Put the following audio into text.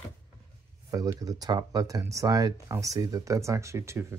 If I look at the top left-hand side, I'll see that that's actually 250.